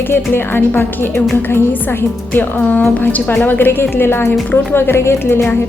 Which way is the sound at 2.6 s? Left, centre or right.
Left.